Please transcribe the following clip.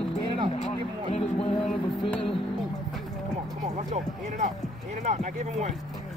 In and out. Give him one. Come on, come on, let's go. In and out. In and out. Now give him one.